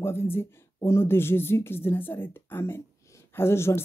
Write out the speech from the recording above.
Ngwapvendze, au nom de Jésus-Christ de Nazareth. Amen. Hazo.